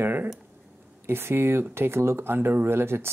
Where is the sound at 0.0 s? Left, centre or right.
Right.